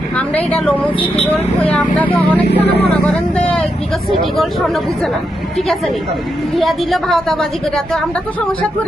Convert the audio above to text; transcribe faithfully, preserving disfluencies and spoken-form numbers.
আমরা এটা লোমো city gold হয়ে আমরা তো অনেক জনে মনে করেন যে কি সিটি গোল্ড স্বর্ণ বুঝে না, ঠিক আছে নি? দিয়া দিল ভাওতাবাজি করে, তো আমরা তো সমস্যা করে।